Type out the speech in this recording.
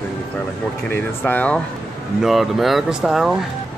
Like more Canadian style, North American style.